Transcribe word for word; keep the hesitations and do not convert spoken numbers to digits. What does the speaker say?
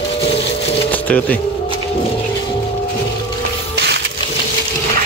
ស្ទើរទេ។